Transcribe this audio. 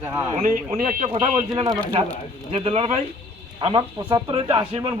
উনি একটা কথা বলছিলেন আমাকে স্যার, যে দেলোয়ার ভাই আমার 75 হইতে 80 মণ।